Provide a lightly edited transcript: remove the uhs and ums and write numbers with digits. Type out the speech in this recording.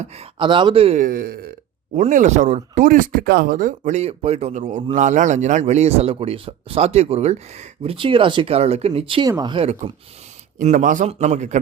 அதாவது ஒன்றும் இல்லை சார், ஒரு டூரிஸ்ட்டுக்காவது வெளியே போயிட்டு வந்துடுவோம். ஒரு 4 நாள் 5 நாள் வெளியே செல்லக்கூடிய சாத்தியக்கூறுகள் விருச்சிக ராசிக்காரர்களுக்கு நிச்சயமாக இருக்கும். இந்த மாதம் நமக்கு.